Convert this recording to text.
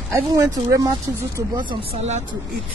I even went to Rema Tuzu to buy some salad to eat.